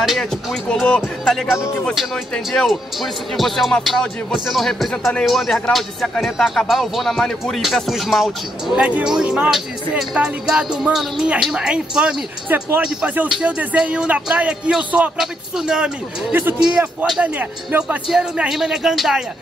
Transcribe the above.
Areia, tipo incolor, tá ligado que você não entendeu? Por isso que você é uma fraude, você não representa nem o underground. Se a caneta acabar, eu vou na manicure e peço um esmalte. Pede um esmalte, cê tá ligado, mano, minha rima é infame. Cê pode fazer o seu desenho na praia que eu sou a própria tsunami. Isso que é foda, né? Meu parceiro, minha rima não é gandaia.